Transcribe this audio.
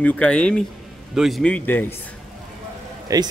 Mil km, 2010. É isso.